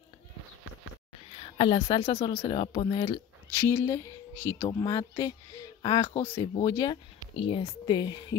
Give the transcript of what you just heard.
A la salsa solo se le va a poner chile, jitomate, ajo, cebolla y